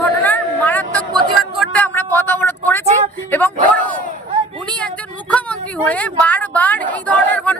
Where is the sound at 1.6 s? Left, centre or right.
Centre.